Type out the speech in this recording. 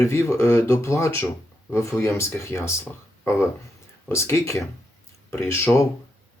Привів до плачу в Вифлеємських яслах. Але оскільки прийшов